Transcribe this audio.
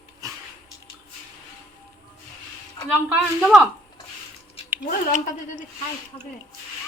লঙ্কা এনে দেবো? ওরা লঙ্কা দিয়ে যদি খাই খাবে।